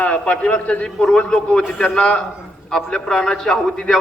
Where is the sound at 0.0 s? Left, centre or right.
Left.